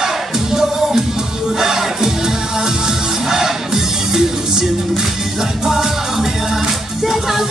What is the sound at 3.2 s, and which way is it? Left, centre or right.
Music, centre.